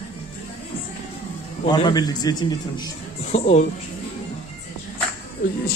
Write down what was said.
O ne? Marma Birlik zeytin getirmiş. O.